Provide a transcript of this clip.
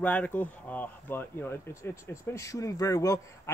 Radical, but you know, it's been shooting very well.